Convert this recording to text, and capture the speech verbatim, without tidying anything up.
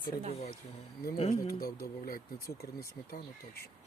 Перебивати його. Не можна Мгм. Туди додати ні цукор, ні сметану точно.